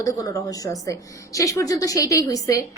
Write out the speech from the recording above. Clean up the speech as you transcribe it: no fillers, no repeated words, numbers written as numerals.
কোনো রহস্য আছে। শেষ পর্যন্ত সেইটাই হইছে।